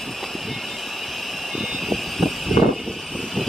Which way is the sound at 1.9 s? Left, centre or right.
Centre.